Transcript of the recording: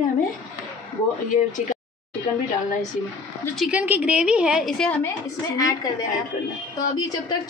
हमें वो ये चिकन भी डालना है इसी में। जो चिकन की ग्रेवी है इसे हमें इसमें ऐड कर देना है। तो अभी जब तक।